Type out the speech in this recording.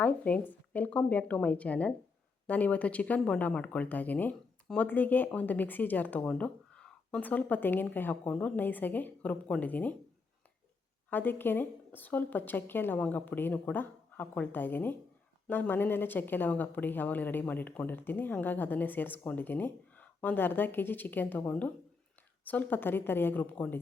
Hi friends, welcome back to my channel. ನಾನಿವತ್ತು chicken bonda ಮಾಡ್ಕೊಳ್ತಾ ಇದ್ದೀನಿ. ಮೊದಲಿಗೆ ಒಂದು ಮಿಕ್ಸಿ ಜಾರ್ ತೊಗೊಂಡು ಒಂದು ಸ್ವಲ್ಪ ತೆಂಗಿನಕಾಯಿ ಹಾಕ್ಕೊಂಡು ನೈಸಾಗಿ ರುಬ್ಕೊಂಡಿದ್ದೀನಿ. ಅದಕ್ಕೇ ಸ್ವಲ್ಪ ಚಕ್ಕೆ ಲವಂಗ ಪುಡಿನೂ ಕೂಡ ಹಾಕ್ಕೊಳ್ತಾ ಇದ್ದೀನಿ. ನಾನು ಮನೆಯಲ್ಲೇ ಚಕ್ಕೆ ಲವಂಗ ಪುಡಿ ಯಾವಾಗಲೂ ರೆಡಿ ಮಾಡಿ ಇಟ್ಕೊಂಡಿರ್ತೀನಿ, ಹಾಗಾಗಿ ಅದನ್ನೇ ಸೇರಿಸ್ಕೊಂಡಿದ್ದೀನಿ. ಒಂದು ಅರ್ಧ kg chicken ತೊಗೊಂಡು ಸ್ವಲ್ಪ ತರಿ ತರಿಯಾಗಿ ರುಬ್ಕೊಂಡಿದ್ದೀನಿ.